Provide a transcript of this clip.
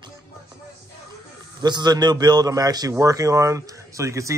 This is a new build I'm actually working on. So you can see